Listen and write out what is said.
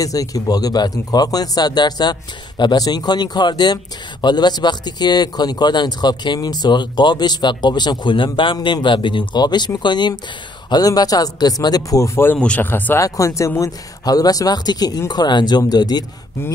بذارید که باگه براتون کار کنه 100%. و بچه این calling card ه. حالا بچه وقتی که calling card انتخاب کردیم، می‌ریم سراغ قابش و قابش هم کلا برمی‌داریم و بدون قابش می‌کنیم. حالا این بچه از قسمت پروفایل مشخصات اکانتمون، حالا بچه وقتی که این کار انجام دادید.